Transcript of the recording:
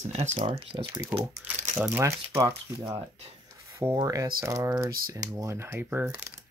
An SR, so that's pretty cool. In the last box, we got 4 SRs and 1 hyper.